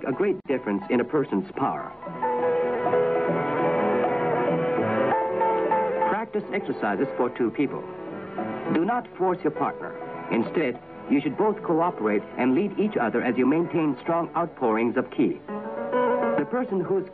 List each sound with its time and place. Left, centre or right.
0.0 s speech: centre
2.2 s music: centre
8.4 s music: centre
9.2 s speech: centre
11.3 s a man's voice: centre
15.8 s music: centre